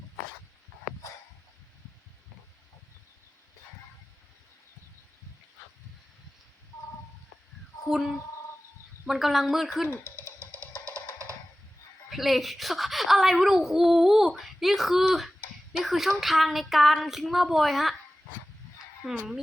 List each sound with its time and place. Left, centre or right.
7.9 s a child's voice: centre
10.2 s music: right
12.1 s a child's voice: centre
19.0 s a child's voice: centre